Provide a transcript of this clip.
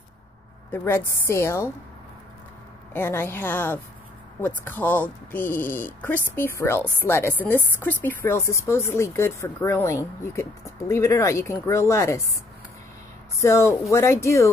The red sail, and I have what's called the crispy frills lettuce. And this crispy frills is supposedly good for grilling. You could, believe it or not, you can grill lettuce. So what I do